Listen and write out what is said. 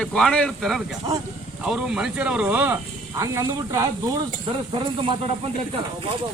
ಕೋಣ ಇರ್ತಾರ ಅದಕ್ಕೆ. ಅವರು ಮನುಷ್ಯರವರು ಹಂಗ ಅಂದ್ಬಿಟ್ರ ದೂರ ಸರ ಸರ್ ಅಂತ ಮಾತಾಡಪ್ಪ ಅಂತ ಹೇಳ್ತಾರ.